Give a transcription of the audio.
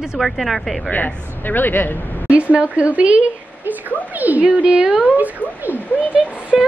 Just worked in our favor. Yes, it really did. You smell Koopy? It's Koopy. You do? It's Koopy. We did so